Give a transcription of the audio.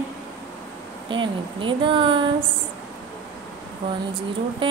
10 એટલે 10. 1 0.